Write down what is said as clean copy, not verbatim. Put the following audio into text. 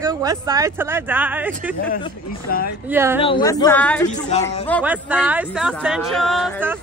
West Side till I die. Yes, East Side. Yeah. No, West Side. East Side. West Side, South Central, South.